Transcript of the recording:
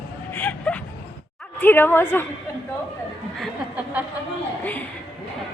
આગથી રમો છો.